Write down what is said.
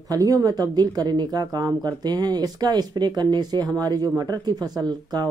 फलियों में तब्दील करने का काम करते हैं। इसका स्प्रे करने से हमारी जो मटर की फसल का